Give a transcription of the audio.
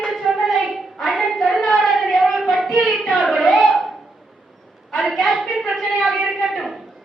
சொன்னதை அண்ணன் கருணாராஜன் எவர்கள் பட்டியலிட்டார்களோ, அது காஷ்மீர் பிரச்சனையாக இருக்கட்டும்,